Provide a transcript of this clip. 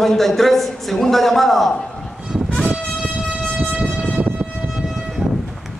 93, segunda llamada.